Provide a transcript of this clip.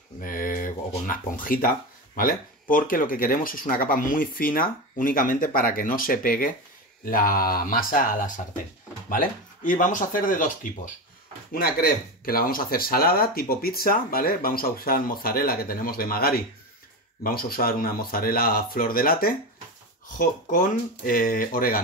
O con una esponjita, ¿vale? Porque lo que queremos es una capa muy fina, únicamente para que no se pegue la masa a la sartén, ¿vale? Y vamos a hacer de dos tipos. Una crepe que la vamos a hacer salada, tipo pizza, ¿vale? Vamos a usar mozzarella que tenemos de Magari. Vamos a usar una mozzarella flor de late con orégano.